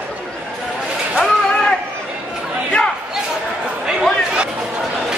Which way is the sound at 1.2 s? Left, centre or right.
Centre.